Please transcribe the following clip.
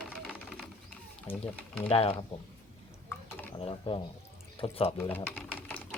อันนี้ได้แล้วครับผม แล้วเราก็ ทดสอบดูนะครับ